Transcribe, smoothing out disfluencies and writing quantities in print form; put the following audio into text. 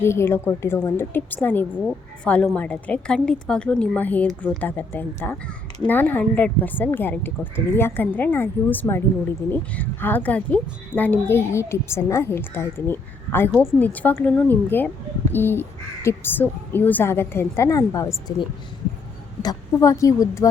ಹೇಳೋಕೊಟ್ಟಿರೋ ಒಂದು ಟಿಪ್ಸ್ನ ನೀವು ಫಾಲೋ ಮಾಡಿದ್ರೆ ಖಂಡಿತವಾಗ್ಲೂ ನಿಮ್ಮ ಹೇರ್ ಗ್ರೋತ್ ಆಗುತ್ತೆ ಅಂತ ನಾನು 100% ಗ್ಯಾರಂಟಿ ಕೊಡ್ತೀನಿ. ಯಾಕಂದರೆ ನಾನು ಯೂಸ್ ಮಾಡಿ ನೋಡಿದ್ದೀನಿ, ಹಾಗಾಗಿ ನಾನು ನಿಮಗೆ ಈ ಟಿಪ್ಸನ್ನು ಹೇಳ್ತಾ ಇದ್ದೀನಿ. I hope ನಿಜವಾಗ್ಲೂ ನಿಮಗೆ ಈ ಟಿಪ್ಸು ಯೂಸ್ ಆಗತ್ತೆ ಅಂತ ನಾನು ಭಾವಿಸ್ತೀನಿ. ದಪ್ಪವಾಗಿ ಉದ್ದವಾಗಿ.